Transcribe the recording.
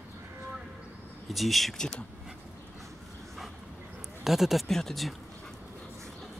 Иди ищи, где там? Да-да-да, вперед иди.